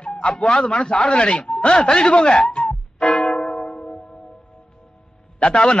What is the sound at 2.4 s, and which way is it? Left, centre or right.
Music, left.